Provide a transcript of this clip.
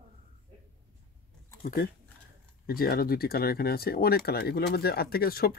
ওকে, এই যে আরও দুইটি কালার এখানে আছে, অনেক কালার এগুলোর মধ্যে আর থেকে সব।